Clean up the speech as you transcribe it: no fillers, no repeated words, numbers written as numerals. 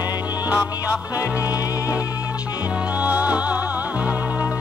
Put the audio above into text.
La mia felicità.